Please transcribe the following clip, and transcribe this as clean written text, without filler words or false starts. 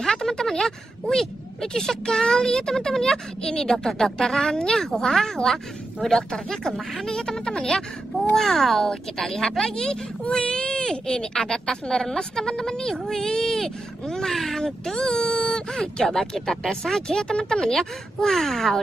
Teman-teman ya. Wih, lucu sekali ya teman-teman ya. Ini dokter-dokterannya. Wah, wah. Dokternya kemana ya teman-teman ya? Wow, kita lihat lagi. Wih, ini ada tas mermes teman-teman nih. Wih, mantul. Coba kita tes saja ya teman-teman ya. Wow.